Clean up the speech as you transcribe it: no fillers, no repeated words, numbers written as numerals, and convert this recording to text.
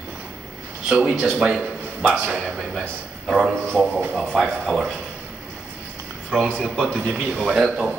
So we just by bus. Yeah, by bus. Around 4 or 5 hours. From Singapore to JB or what? To.